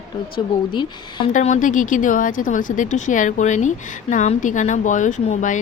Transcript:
একটা হচ্ছে বৌদির। ফর্মটার মধ্যে কী কী দেওয়া আছে তোমাদের সাথে একটু শেয়ার করে নিই। নাম, ঠিকানা, বয়স, মোবাইল।